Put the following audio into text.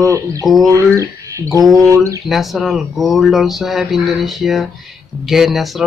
Gold, natural gold also have Indonesia. Natural.